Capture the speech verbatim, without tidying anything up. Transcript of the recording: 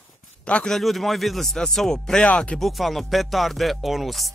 Tako da, ljudi moji, vidjeli ste da su ovo prejake, bukvalno petarde, onu.